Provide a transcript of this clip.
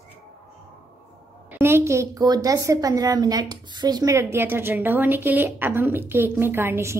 मैंने केक को 10 से 15 मिनट फ्रिज में रख दिया था ठंडा होने के लिए। अब हम केक में गार्निशिंग।